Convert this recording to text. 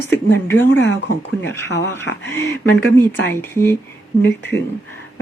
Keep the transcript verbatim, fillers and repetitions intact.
รู้สึกเหมือนเรื่องราวของคุณกับเขาอะค่ะ มันก็มีใจที่นึกถึง